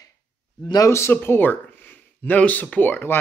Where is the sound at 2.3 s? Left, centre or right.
Left.